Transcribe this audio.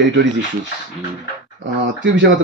Territories issues, त्यो विषयमा।